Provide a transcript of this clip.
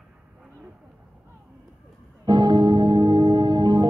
(no speech)